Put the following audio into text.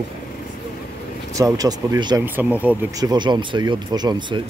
Cały czas podjeżdżają samochody przywożące i odwożące.